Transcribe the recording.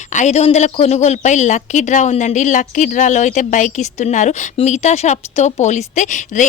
500 కొనుగోలుపై lucky draw ఉందండి. Lucky డ్రాలో అయితే బైక్ ఇస్తున్నారు. మిగతా షాప్స్తో పోలిస్తే.